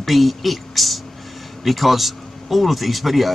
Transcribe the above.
BX, because all of these videos.